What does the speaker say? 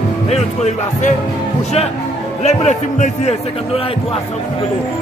Lè yon ti kote li pase, monchè, lè li mande timoun nan, li di 50 dola e 300 goud li pote.